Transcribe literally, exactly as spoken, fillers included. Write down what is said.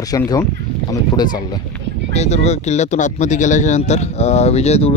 दर्शन घेऊन आम्ही पुढे चाललो आहे. विजयदुर्ग किल्ल्यातून आतमध्ये गेल्याच्यानंतर विजयदुर्ग.